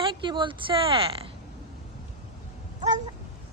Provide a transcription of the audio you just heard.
কি বলছে?